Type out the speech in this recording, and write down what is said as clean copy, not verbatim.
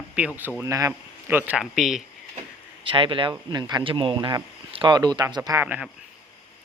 ปี 60 นะครับ รถ 3 ปี ใช้ไปแล้ว 1,000 ชั่วโมงนะครับ ก็ดูตามสภาพนะครับ